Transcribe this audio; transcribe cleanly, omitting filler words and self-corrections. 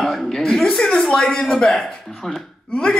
Did you see this lady in the back? Look.